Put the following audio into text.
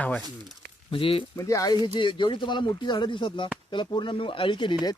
हवाय म्हणजे. म्हणजे आळी ही जी जेवढी तुम्हाला मोठी झाडं दिसत ना, त्याला पूर्ण मी आळी केलेली आहे.